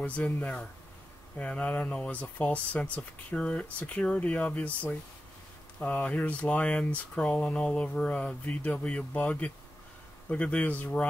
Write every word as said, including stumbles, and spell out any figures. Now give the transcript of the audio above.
Was in there. And I don't know, it was a false sense of security, obviously. Uh, here's lions crawling all over a V W Bug. Look at these.